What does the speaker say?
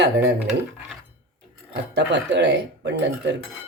लागणार नाही. आत्ता पातळ आहे पण नंतर.